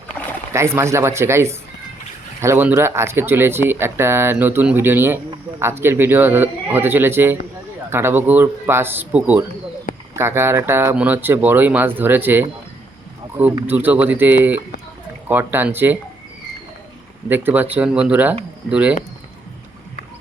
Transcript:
Guys মাছ লাফাচ্ছে guys. Hello বন্ধুরা, আজকে চলে এসেছি একটা নতুন ভিডিও নিয়ে। আজকের ভিডিও হতে চলেছে কাঁটাপুকুর পাশ পুকুর। কাকার একটা মনে হচ্ছে বড়ই মাছ ধরেছে, খুব দ্রুত গতিতে কর টানছে, দেখতে পাচ্ছেন বন্ধুরা দূরে।